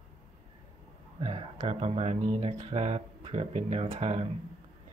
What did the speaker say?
ก็ประมาณนี้นะครับเผื่อเป็นแนวทาง